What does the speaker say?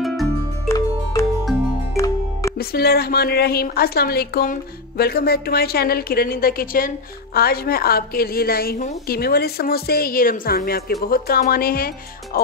बिस्मिल्लाहिर्रहमानिर्रहीम, अस्सलाम वालेकुम। Welcome back to my channel Kiran in the kitchen. आज मैं आपके लिए लाई हूँ कीमे वाले समोसे। ये रमज़ान में आपके बहुत काम आने हैं।